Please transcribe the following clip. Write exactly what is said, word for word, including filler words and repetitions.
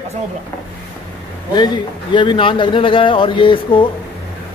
ले जी, ये अभी नान लगने लगा है और ये इसको।